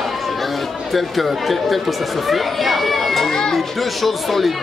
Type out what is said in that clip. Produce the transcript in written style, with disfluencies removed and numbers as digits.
Tel que ça se fait. Et les deux choses sont les